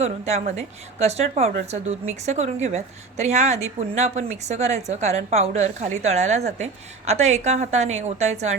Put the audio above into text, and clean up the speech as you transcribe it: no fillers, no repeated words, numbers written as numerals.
करून त्यामध्ये कस्टर्ड पावडरचं दूध मिक्स करून घेऊयात. तर ह्या आधी पुन्हा आपण मिक्स करायचं, कारण पावडर खाली तळायला जाते. आता एका हाताने ओतायचं आणि